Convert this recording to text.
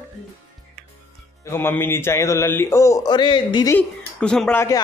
देखो मम्मी नीचे आई है तो लल्ली, ओ अरे दीदी ट्यूशन पढ़ा के।